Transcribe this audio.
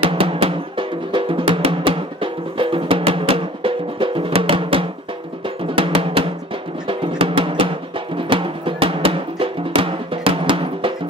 (no speech)